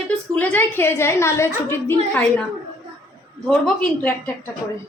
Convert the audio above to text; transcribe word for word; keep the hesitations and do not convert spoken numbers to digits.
যেহেতু স্কুলে যাই খেয়ে যায়, নাহলে ছুটির দিন খাই না। ধরবো কিন্তু একটা একটা করে।